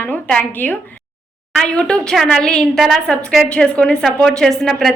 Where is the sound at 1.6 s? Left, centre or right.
Centre.